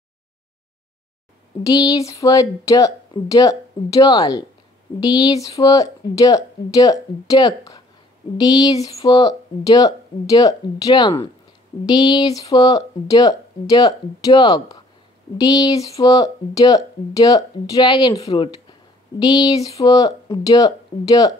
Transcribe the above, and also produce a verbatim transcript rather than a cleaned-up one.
D is for D, D, doll. D is for D, D, duck. D is for D, D, drum. D is for D, D, dog. D is for D, D, dragon fruit. D is for D, D,